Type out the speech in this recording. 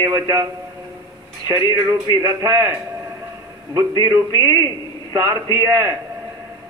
शरीर रूपी रथ है, बुद्धि रूपी सारथी है।